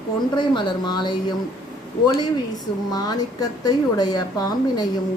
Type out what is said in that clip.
கொன்றை மலர் மாலையும் ஒளி வீசும் மாணிக்கத்தை உடைய பாம்பினையும்.